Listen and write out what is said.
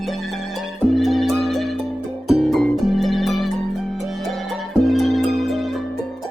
(no speech)